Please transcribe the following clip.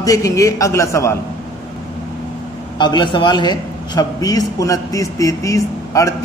देखेंगे अगला सवाल। अगला सवाल है 26, 29, 33, 38।